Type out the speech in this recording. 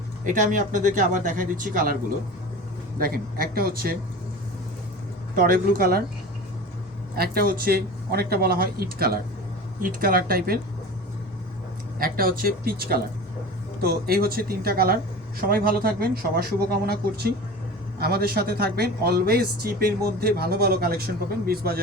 এটা আমি আপনাদেরকে আবার দেখাই দিচ্ছি কালারগুলো। দেখেন, একটা হচ্ছে টরে ব্লু কালার, একটা হচ্ছে অনেকটা বলা হয় ইট কালার, ইট কালার টাইপের, একটা হচ্ছে পিচ কালার। তো এই হচ্ছে তিনটা কালার। সবাই ভালো থাকবেন, সবার শুভকামনা করছি। আমাদের সাথে থাকবেন, অলওয়েজ চিপের মধ্যে ভালো ভালো কালেকশন পাবেন বিজ বাজার।